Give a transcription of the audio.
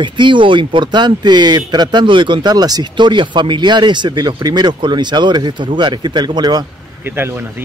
Festivo, importante, tratando de contar las historias familiares de los primeros colonizadores de estos lugares. ¿Qué tal? ¿Cómo le va? ¿Qué tal? Buenos días.